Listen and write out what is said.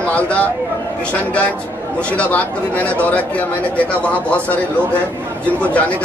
मालदा, किशनगंज, मुर्शिदाबाद का भी मैंने दौरा किया। मैंने देखा वहाँ बहुत सारे लोग हैं जिनको जाने का।